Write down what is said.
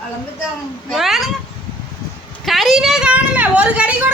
வேணுங்க. கறிவே காணுமே, ஒரு கறி கூட.